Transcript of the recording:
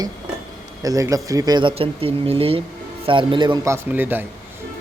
এই যে এগুলো ফ্রি পেয়ে যাচ্ছেন 3 মিলি, 4 মিলি এবং 5 মিলি ডাই।